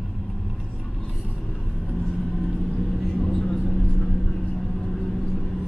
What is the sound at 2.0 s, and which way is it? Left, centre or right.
Vehicle, centre.